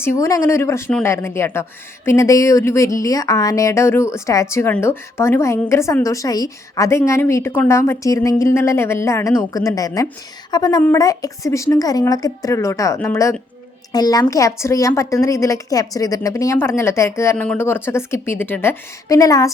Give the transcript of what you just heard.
ശിവുവിന് അങ്ങനെ ഒരു പ്രശ്നം ഉണ്ടായിരുന്നില്ല കേട്ടോ. പിന്നെ ദേ ഒരു വലിയ ആനയുടെ ഒരു സ്റ്റാച്ചു കണ്ടു. അപ്പോൾ അവന് ഭയങ്കര സന്തോഷമായി. അതെങ്ങാനും വീട്ടിൽ കൊണ്ടുപോകാൻ പറ്റിയിരുന്നെങ്കിൽ എന്നുള്ള ലെവലിലാണ് നോക്കുന്നുണ്ടായിരുന്നത്. അപ്പോൾ നമ്മുടെ എക്സിബിഷനും കാര്യങ്ങളൊക്കെ ഇത്രയേ ഉള്ളൂ കേട്ടോ. നമ്മൾ എല്ലാം ക്യാപ്ചർ ചെയ്യാൻ പറ്റുന്ന രീതിയിലൊക്കെ ക്യാപ്ചർ ചെയ്തിട്ടുണ്ട്. പിന്നെ ഞാൻ പറഞ്ഞല്ലോ തിരക്ക് കാരണം കൊണ്ട് കുറച്ചൊക്കെ സ്കിപ്പ് ചെയ്തിട്ടുണ്ട്. പിന്നെ ലാസ്റ്റ്.